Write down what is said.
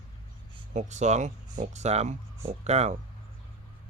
62 63 69